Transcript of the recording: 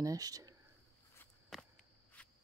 Finished.